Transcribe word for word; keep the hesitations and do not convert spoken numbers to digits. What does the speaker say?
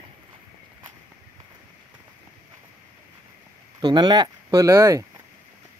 ตรงนั้นแหละเปิดเลย